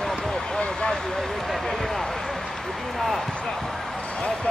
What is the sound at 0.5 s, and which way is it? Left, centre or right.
Vehicle, left.